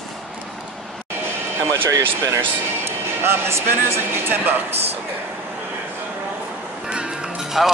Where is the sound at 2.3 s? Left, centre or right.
Right.